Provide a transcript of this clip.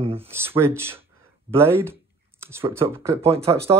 Swidge blade, swept up clip point type style.